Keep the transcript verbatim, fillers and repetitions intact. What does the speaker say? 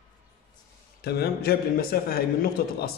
تمام، جاب لي المسافة هاي من نقطة الأصل.